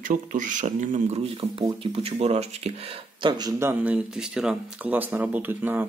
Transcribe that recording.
Тоже с шарнирным грузиком по типу чебурашечки. Также данные твистера классно работают на